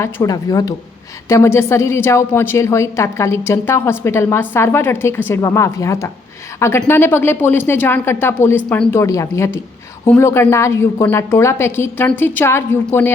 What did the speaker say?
છોડાવ્યો હતો. તેમજ શરીર ઇજાઓ પહોંચેલ હોય તાત્કાલિક જનતા હોસ્પિટલમાં સારવાર અર્થે ખસેડવામાં આવ્યા હતા. આ ઘટનાને પગલે પોલીસને જાણ કરતા પોલીસ પણ દોડી આવી હતી. હુમલો કરનાર યુવકોના ટોળા પૈકી 3થી 4 યુવકોને.